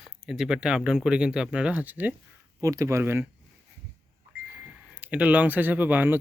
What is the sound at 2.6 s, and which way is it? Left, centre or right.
Speech, right.